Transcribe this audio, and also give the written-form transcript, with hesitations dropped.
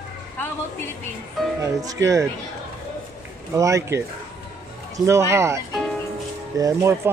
How about Philippines? It's good. I like it. It's a little hot. Yeah, more fun.